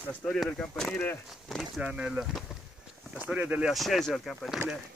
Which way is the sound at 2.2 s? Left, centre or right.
Centre.